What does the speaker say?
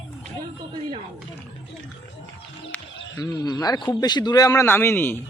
আরে খুব বেশি দূরে আমরা নামিনি।